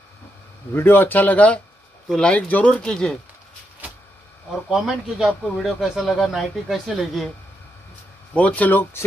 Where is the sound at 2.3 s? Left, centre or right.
Left; by 3.2 s centre.